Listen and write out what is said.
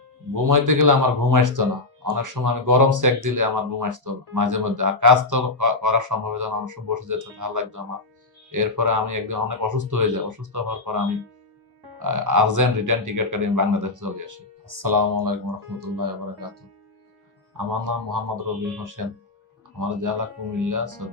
ঘুমাইতে গেলে আমার ঘুম আসতো না। অনেক সময় আমি গরম সেক দিলে আমার ঘুম আসতো না মাঝে মধ্যে। আর কাজ তো করা সম্ভব হতো না, অনেক সময় বসে যেতে ভালো লাগতো আমার। এরপরে আমি একদিন অনেক অসুস্থ হয়ে যাই। অসুস্থ হওয়ার পর আমি urgent return ticket কাটিয়ে আমি বাংলাদেশে চলে আসি। আসসালামু আলাইকুম রহমতুল্লাহ বারাকাতুহু। আমার নাম মোহাম্মদ রবিউল হোসেন। আমার জেলা কুমিল্লা।